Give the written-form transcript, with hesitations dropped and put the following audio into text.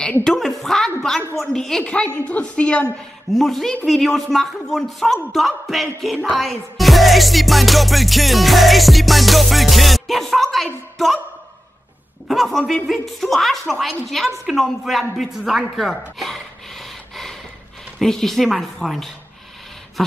Dumme Fragen beantworten, die eh keinen interessieren. Musikvideos machen, wo ein Song Doppelkinn heißt. Ich lieb mein Doppelkinn. Ich lieb mein Doppelkinn. Der Song heißt Doppelkinn. Hör mal, von wem willst du Arschloch eigentlich ernst genommen werden, bitte, danke. Wenn ich dich sehe, mein Freund.